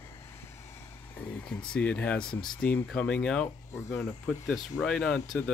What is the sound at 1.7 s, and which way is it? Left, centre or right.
Speech, centre.